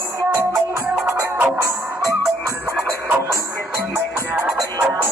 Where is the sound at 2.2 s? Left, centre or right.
Right.